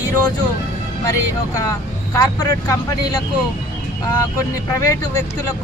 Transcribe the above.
ఈరోజు మరి ఒక కార్పొరేట్ కంపెనీలకు, కొన్ని ప్రైవేటు వ్యక్తులకు.